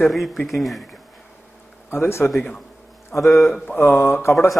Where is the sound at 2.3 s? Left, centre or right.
Centre.